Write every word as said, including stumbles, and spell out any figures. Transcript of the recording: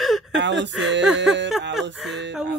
Allison, Allison, I will.